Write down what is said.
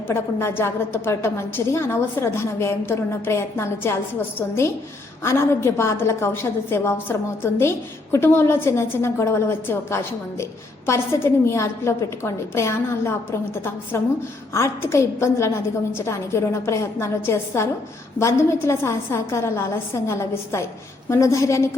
పడకుండా జాగ్రత్త పడటం మంచిది. అనవసర ధన వ్యయంతో రుణ ప్రయత్నాలు చేయాల్సి వస్తుంది. అనారోగ్య బాధలకు ఔషధ సేవ అవసరమవుతుంది. కుటుంబంలో చిన్న చిన్న గొడవలు వచ్చే అవకాశం ఉంది. పరిస్థితిని మీ అదుపులో పెట్టుకోండి. ప్రయాణాల్లో అప్రమత్తత అవసరము. ఆర్థిక ఇబ్బందులను అధిగమించడానికి రుణ ప్రయత్నాలు చేస్తారు. బంధుమిత్రుల సహాయ సహకారాలు ఆలస్యంగా లభిస్తాయి. మనోధైర్యాన్ని.